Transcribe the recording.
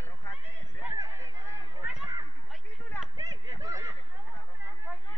Roja tiene que ser. Bien, Tula, bien.